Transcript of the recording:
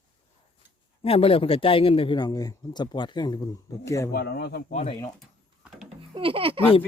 งานบ่แล้วเพิ่นก็จ่ายเงินเลยพี่น้องเอ้ย มันสปอร์ตเครื่องที่เพิ่นตัวแก่ ว่าแล้วเนาะ ซ้ำขอได้เนาะ นี่